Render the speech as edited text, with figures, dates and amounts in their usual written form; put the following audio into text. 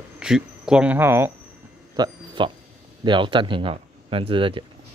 莒光号再放聊暂停好，那字再讲。